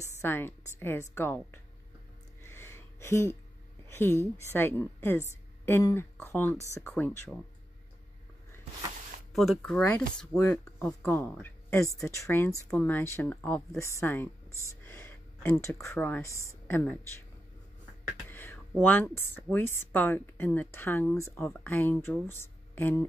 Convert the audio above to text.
Saints as gold. He, Satan, is inconsequential. For the greatest work of God is the transformation of the saints into Christ's image. Once we spoke in the tongues of angels and